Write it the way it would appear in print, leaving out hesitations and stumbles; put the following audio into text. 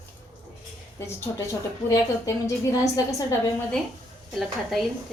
त्याचे छोटे छोटे पुऱ्या करते, म्हणजे विरांशला कसं डब्यामध्ये त्याला खाता येईल.